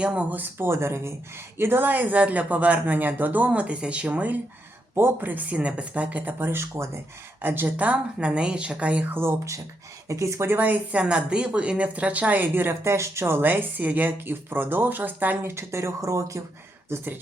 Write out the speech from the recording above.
Господареві і долає задля повернення додому тисячі миль, попри всі небезпеки та перешкоди, адже там на неї чекає хлопчик, який сподівається на диво і не втрачає віри в те, що Лесі, як і впродовж останніх 4 років, зустрічає.